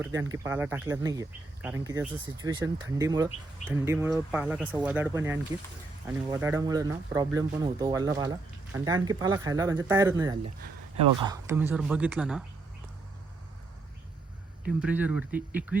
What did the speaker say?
वरती आणखी पाला टाकल्यात नाही आहे, कारण की त्याचं सिच्युएशन थंडीमुळं पाला कसा वदाड पण आहे आणखी, आणि वदाडामुळं ना प्रॉब्लेम पण होतो वल्ला पाला, आणि त्या आणखी पाला खायला म्हणजे तयारच नाही झाल्या. हे बघा, तुम्ही जर बघितलं ना, टेम्परेचरवरती 21.